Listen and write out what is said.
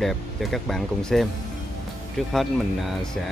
Đẹp cho các bạn cùng xem. Trước hết mình sẽ.